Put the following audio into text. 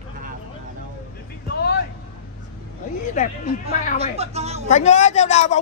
Ấy đẹp địt mẹ mày. Khánh ơi, theo đà bóng.